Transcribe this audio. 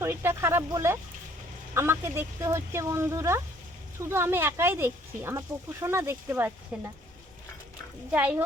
শরীরটা খারাপ বলে আমাকে দেখতে হচ্ছে বন্ধুরা, শুধু আমি একাই দেখছি, আমার পোকুসোনা দেখতে পাচ্ছে না। যাই হোক।